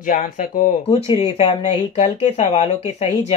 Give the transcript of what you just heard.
जान सको। कुछ रिफैम ने ही कल के सवालों के सही।